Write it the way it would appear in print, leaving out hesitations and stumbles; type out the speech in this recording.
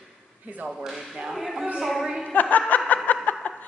He's all worried now. I'm sorry.